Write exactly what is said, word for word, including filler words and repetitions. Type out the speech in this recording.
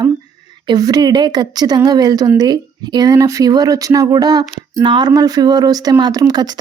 Everyday ఖచ్చితంగా వెళ్తుంది. ఏదైనా ఫీవర్ వచ్చినా కూడా, నార్మల్ ఫీవర్ వస్తే మాత్రం ఖచ్చితంగా.